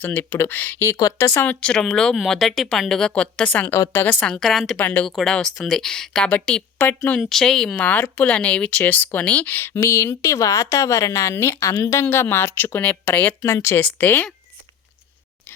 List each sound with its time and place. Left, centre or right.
0.0 s speech: left
0.9 s speech: left
1.3 s speech: left
1.6 s a woman's voice: centre
4.4 s a woman's voice: centre
4.8 s speech: centre
5.0 s a woman's voice: centre; by 7.2 s left
7.2 s a woman's voice: centre
7.8 s speech: centre; by 12.0 s left
12.0 s speech: left
13.4 s speech: left